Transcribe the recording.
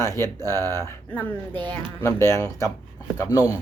เฮ็ด น้ำแดง น้ำแดงกับนม